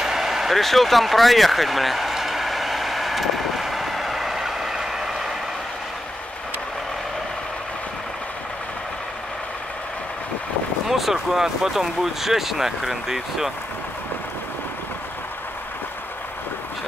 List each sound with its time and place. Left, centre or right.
0.0 s vehicle: centre
10.9 s speech: centre